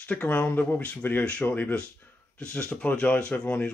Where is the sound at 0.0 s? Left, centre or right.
Centre.